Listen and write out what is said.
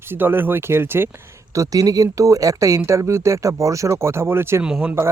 দলের হয়ে খেলছে। তো তিনি কিন্তু একটা ইন্টারভিউতে একটা বড়সড় কথা বলেছেন মোহনবাগান।